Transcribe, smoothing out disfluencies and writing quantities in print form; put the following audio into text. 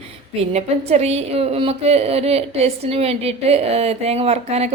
പിന്നെ ഇപ്പം ചെറിയ നമുക്ക് ഒരു ടേസ്റ്റിന് വേണ്ടിയിട്ട് തേങ്ങ വറുക്കാനൊക്കെ.